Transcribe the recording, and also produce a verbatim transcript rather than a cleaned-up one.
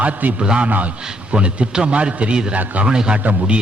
வார்த்தை பிரதானம். இப்போ உன்னை திட்டுற மாதிரி தெரியுதுடா, கருணை காட்ட முடியல.